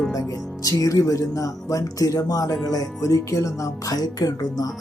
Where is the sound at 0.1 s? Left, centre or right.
Left.